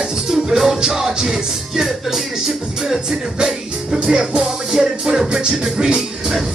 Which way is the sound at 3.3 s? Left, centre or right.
Centre.